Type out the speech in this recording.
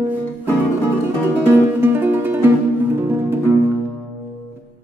(no speech)